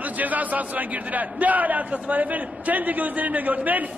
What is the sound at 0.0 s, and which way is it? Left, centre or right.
A man's voice, right.